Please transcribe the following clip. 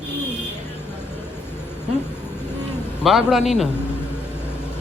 ಬಾ ಬಿಡ ನೀನು.